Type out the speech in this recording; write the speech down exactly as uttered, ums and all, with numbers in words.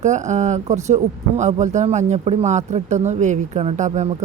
കുറച്ച് ഉപ്പും അതുപോലെ തന്നെ മഞ്ഞൾപ്പൊടി മാത്രം ഇട്ടൊന്ന് വേവിക്കണം കേട്ടോ. അപ്പോൾ നമുക്ക്.